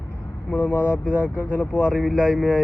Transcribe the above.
നമ്മളെ മാതാപിതാക്കൾ ചിലപ്പോൾ അറിവില്ലായ്മയായി.